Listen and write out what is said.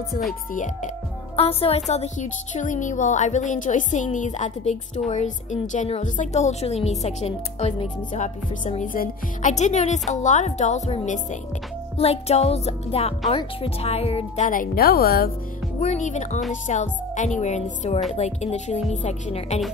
To like see it. Also, I saw the huge Truly Me wall. I really enjoy seeing these at the big stores in general. Just like the whole Truly Me section always makes me so happy for some reason. I did notice a lot of dolls were missing. Like dolls that aren't retired that I know of weren't even on the shelves anywhere in the store, like in the Truly Me section or anything.